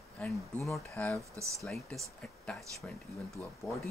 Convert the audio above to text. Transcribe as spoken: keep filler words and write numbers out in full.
and do not have the slightest attachment even to a body.